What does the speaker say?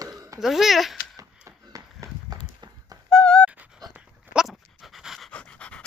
Zdrži.